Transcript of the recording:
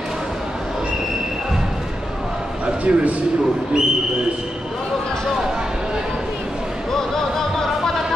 Активность синего в игре не.